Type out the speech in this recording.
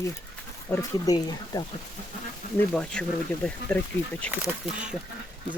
Орхідеї. Так, от, не бачу, вроде бы, три квіточки поки що.